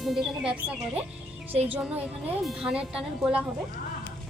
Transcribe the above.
এখানে ব্যবসা করে, সেই জন্য এখানে ধানের টানের গোলা হবে।